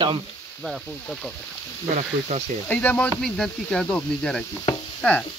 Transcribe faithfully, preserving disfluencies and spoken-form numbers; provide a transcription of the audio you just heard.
Belefújta a kamera. Belefújta a szél. Ide majd mindent ki kell dobni, gyerek. Te!